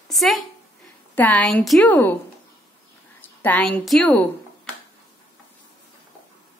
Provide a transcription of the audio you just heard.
Say thank you. Thank you.